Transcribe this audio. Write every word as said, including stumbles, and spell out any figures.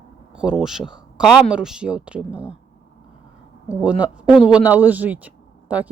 Хороших. Камеру ще я отримала. Вона, он вона лежить. Так.